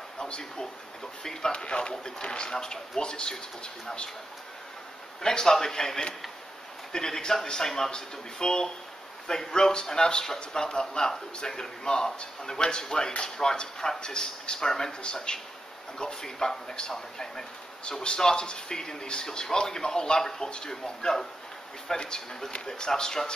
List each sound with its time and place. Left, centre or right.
0.2 s speech: left
1.5 s speech: left
5.2 s speech: left
15.3 s speech: left